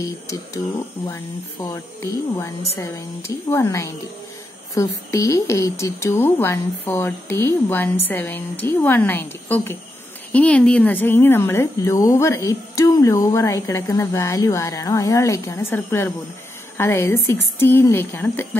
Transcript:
82, 140, 170, 190, 50, 82, 140, 170, 190. Okay, ഇനി എന്ത് ചെയ്യുന്ന വെച്ചാൽ ഇനി നമ്മൾ ലോവർ, ഏറ്റവും ലോവറായി കിടക്കുന്ന വാല്യൂ ആരാണോ അയാളിലേക്കാണ് സർക്കുലർ പോകുന്നത്. അതായത് 16-ലേക്കാണ്.